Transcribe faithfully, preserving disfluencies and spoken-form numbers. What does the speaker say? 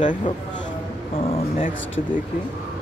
যাই হোক, নেক্সট দেখি।